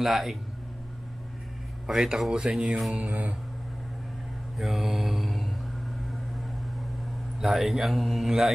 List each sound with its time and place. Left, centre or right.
0.0 s speech: centre
1.9 s speech: centre
2.9 s mantra: right
4.6 s mantra: centre
7.3 s speech: centre